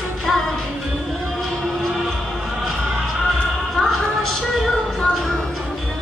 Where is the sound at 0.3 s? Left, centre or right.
Centre.